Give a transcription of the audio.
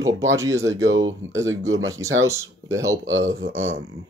Hold Baji as they go to Mikey's house with the help of